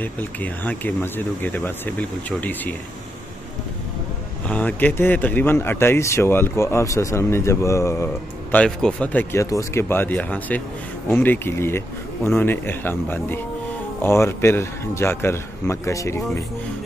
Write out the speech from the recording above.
बल्कि यहाँ के मस्जिदों के एतबार से बिल्कुल छोटी सी है। हाँ, कहते हैं तकरीबन 28 शव्वाल को आप सल्लल्लाहु अलैहि वसल्लम ने जब ताइफ को फ़तह किया तो उसके बाद यहाँ से उम्रे के लिए उन्होंने एहराम बांधी और फिर जाकर मक्का शरीफ में।